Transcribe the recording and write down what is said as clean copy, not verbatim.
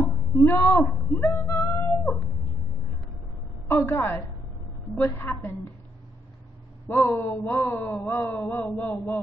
No! No! Oh god. What happened? Whoa, whoa, whoa, whoa, whoa, whoa.